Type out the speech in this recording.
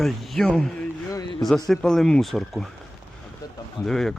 Йо. Засипали мусорку. Диви, як.